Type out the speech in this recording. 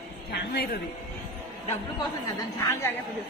చాలా అవుతుంది. డబ్బుల కోసం కదా, చాలా జాగ్రత్త.